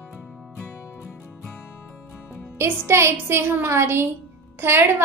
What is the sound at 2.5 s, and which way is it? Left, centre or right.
A woman's voice, right.